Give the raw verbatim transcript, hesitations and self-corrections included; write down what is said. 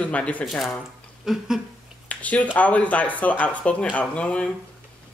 Was my different child. She was always like so outspoken and outgoing.